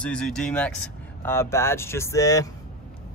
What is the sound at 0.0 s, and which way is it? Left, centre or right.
Speech, centre.